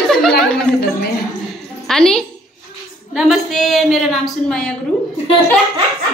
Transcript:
अनि नमस्ते, मेरो नाम सुनमाया गुरुङ।